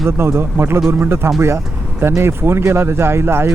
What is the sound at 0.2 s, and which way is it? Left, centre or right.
Speech, right.